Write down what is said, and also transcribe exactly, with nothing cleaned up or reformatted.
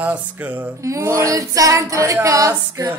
Mulți ani trăiască!